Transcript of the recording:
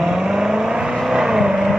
(no speech)